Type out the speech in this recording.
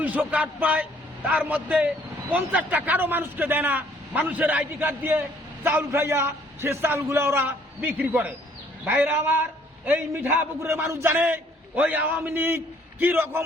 200 card পায়, তার মধ্যে 50টা কার্ডও মানুষকে দেয় না। মানুষের আইডি কার্ড দিয়ে চাউল উঠাইয়া সে চালগুলো ওরা বিক্রি করে। ভাইরা আমার, এই মিঠাপুকুরের মানুষ জানে ওই আওয়ামী লীগ কি রকম।